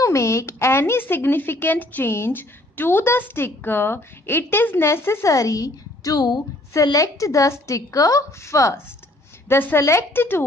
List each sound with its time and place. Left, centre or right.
0.0 s speech: left
6.7 s a woman's voice: left
9.5 s speech: left
9.8 s a woman's voice: left